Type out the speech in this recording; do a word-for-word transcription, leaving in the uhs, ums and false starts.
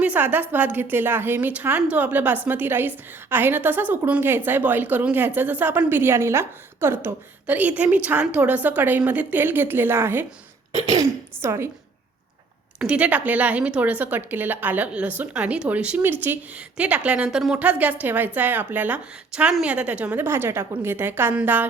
मी साधाच भात घेतलेला आहे. मी छान जो आपला बासमती राईस आहे ना, तसाच उकडून घ्यायचा आहे, बॉईल करून घ्यायचा आहे, जसं आपण बिर्याणीला करतो. तर इथे मी छान थोडंसं कढईमध्ये तेल घेतलेलं आहे, सॉरी, तिथे टाकलेलं आहे मी थोडंसं कट केलेलं आलं, लसूण आणि थोडीशी मिरची. ते टाकल्यानंतर मोठाच गॅस ठेवायचा आहे आपल्याला. छान मी आता त्याच्यामध्ये भाज्या टाकून घेत आहे, कांदा.